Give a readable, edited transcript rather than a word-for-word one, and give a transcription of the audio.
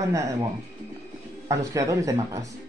Bueno, a los creadores de mapas.